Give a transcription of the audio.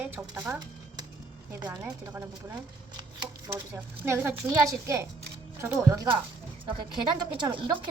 접다가 여기 안에 들어가는 부분을 쏙 넣어주세요. 근데 여기서 주의하실 게 저도 여기가 이렇게 계단 접기처럼 이렇게.